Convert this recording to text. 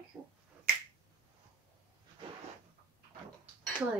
Come on.